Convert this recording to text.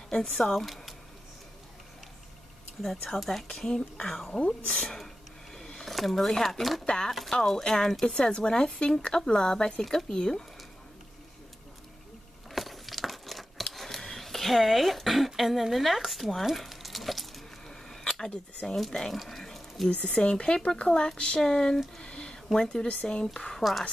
And so that's how that came out. I'm really happy with that. Oh, and it says, when I think of love, I think of you. Okay, and then the next one, I did the same thing. Used the same paper collection, went through the same process.